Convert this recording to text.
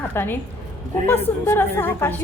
हाताने. खूपच सुंदर असा हा काशी.